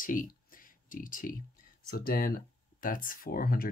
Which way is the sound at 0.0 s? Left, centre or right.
Left.